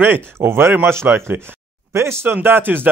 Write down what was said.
Great, or very much likely. Based on that is that.